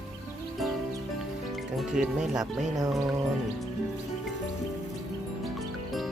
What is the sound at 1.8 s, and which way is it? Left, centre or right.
Speech, centre.